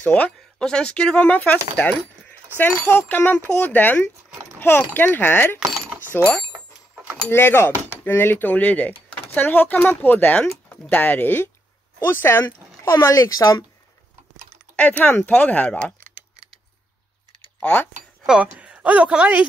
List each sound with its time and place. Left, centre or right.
0.0 s speech: centre
12.9 s speech: left
14.3 s typing: centre
15.1 s speech: left
17.6 s speech: left
18.4 s speech: centre